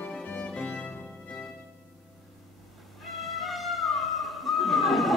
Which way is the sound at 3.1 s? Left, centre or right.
Centre.